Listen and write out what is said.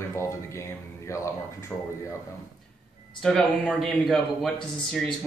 Involved in the game, and you got a lot more control over the outcome. Still got one more game to go, but what does a series